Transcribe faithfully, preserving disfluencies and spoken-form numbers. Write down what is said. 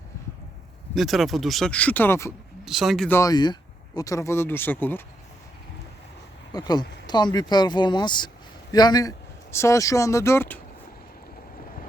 Ne tarafa dursak? Şu taraf sanki daha iyi. O tarafa da dursak olur. Bakalım. Tam bir performans. Yani saat şu anda dört.